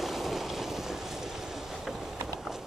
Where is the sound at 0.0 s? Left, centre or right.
Centre.